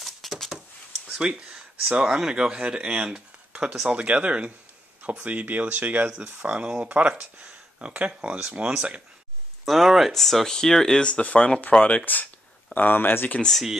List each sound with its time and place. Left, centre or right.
0.0 s a sound: centre
1.2 s speech: centre
2.0 s speech: centre
5.0 s speech: right
6.0 s speech: centre
9.7 s speech: centre
11.1 s speech: left
13.5 s speech: centre